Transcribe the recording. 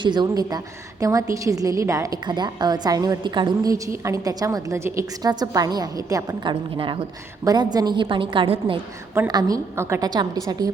शिजवून घेता तेव्हा ती शिजलेली डाळ एखाद्या चाळणीवरती काढून घ्यायची आणि त्याच्यामधलं जे एक्स्ट्राचं पाणी आहे ते आपण काढून घेणार आहोत. बऱ्याच जणी हे पाणी काढत नाहीत, पण आम्ही कटाच्या आमटीसाठी हे.